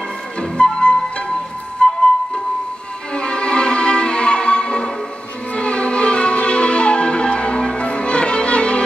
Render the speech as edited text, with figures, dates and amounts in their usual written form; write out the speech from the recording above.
(no speech)